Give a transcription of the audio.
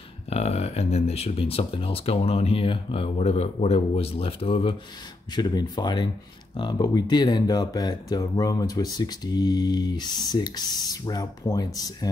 And then there should have been something else going on here, whatever was left over. We should have been fighting. But we did end up at Romans with 66 rout points.